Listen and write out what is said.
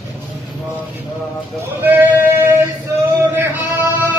بولے سو نہال۔